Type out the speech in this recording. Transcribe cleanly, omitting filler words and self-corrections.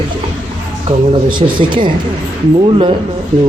ಕವನದ ಶೀರ್ಷಿಕೆ ಮೂಲ.